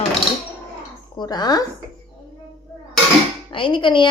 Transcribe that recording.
కూర అయింది. కానీ.